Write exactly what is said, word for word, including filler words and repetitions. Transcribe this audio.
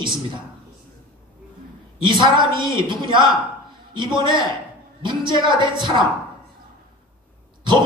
있습니다. 이 사람이 누구냐? 이번에 문제가 된 사람.